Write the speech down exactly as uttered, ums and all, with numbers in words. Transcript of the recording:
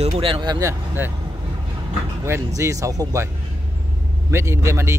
Nhớ model của em nhé. Đây, Wen G sáu không bảy, Made in Germany.